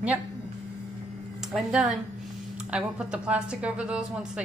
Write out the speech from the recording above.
Yep, I'm done. I will put the plastic over those once they